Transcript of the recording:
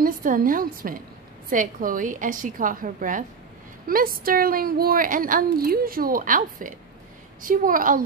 Missed the announcement, said Chloe as she caught her breath. Miss Sterling wore an unusual outfit. She wore a